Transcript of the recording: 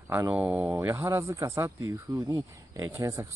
八原司っていう風に、検索。